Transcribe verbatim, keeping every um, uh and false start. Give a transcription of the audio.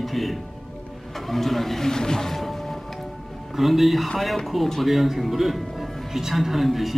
디테일, 공존하기 힘든 거죠. 그런데 이 하얗고 거대한 생물은 귀찮다는 듯이.